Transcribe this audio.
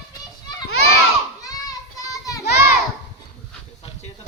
సచేత.